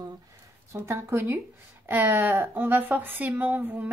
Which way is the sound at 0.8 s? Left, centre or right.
Right.